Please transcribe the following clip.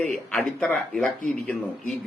അടിത്തറ ഇളക്കിയിരിക്കുന്നു ഈ.